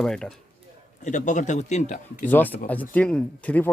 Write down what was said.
ভাই এটা? এটা পকেট থাকবে তিনটা, পিছনে একটা পকেট আচ্ছা, আছে। 3 3।